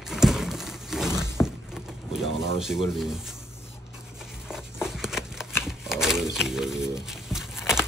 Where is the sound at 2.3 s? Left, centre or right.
Centre.